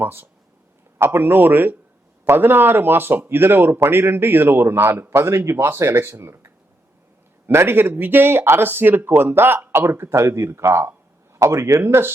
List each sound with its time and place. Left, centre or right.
0.0 s a man's voice: right